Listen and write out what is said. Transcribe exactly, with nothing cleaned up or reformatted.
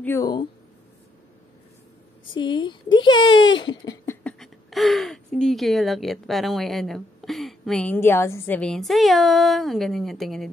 Yo. Si D K! Si D K lakit. Parang may ano, may hindi ako sasabihin sa'yo. Ganun yung tingin ni